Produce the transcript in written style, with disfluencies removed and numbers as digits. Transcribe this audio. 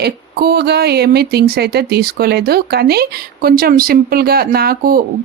ఎక్కువగా ఏమీ థింగ్స్ అయితే తీసుకోలేదు, కానీ కొంచెం సింపుల్గా నాకు.